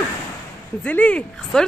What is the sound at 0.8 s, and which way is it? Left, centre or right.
Speech, centre.